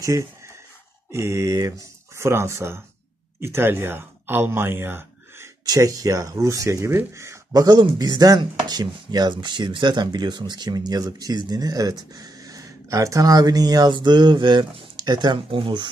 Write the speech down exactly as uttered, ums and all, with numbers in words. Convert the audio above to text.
Ki e, Fransa, İtalya, Almanya, Çekya, Rusya gibi. Bakalım bizden kim yazmış çizmiş. Zaten biliyorsunuz kimin yazıp çizdiğini. Evet. Ertan abinin yazdığı ve Ethem Onur.